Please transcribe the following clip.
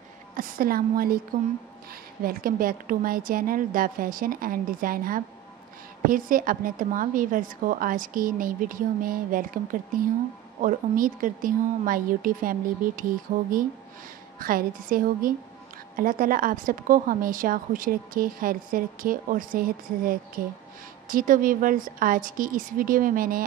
अस्सलामुअलैकुम, welcome back to my channel the fashion and design hub. फिर से अपने तमाम व्यूवर्स को आज की नई वीडियो में welcome करती हूँ और उम्मीद करती हूँ my YouTube family भी ठीक होगी, खैरियत से होगी। अल्लाह ताला आप सबको हमेशा खुश रखे, खैर से रखे और सेहत से रखे। जी तो व्यूवर्स, आज की इस वीडियो में मैंने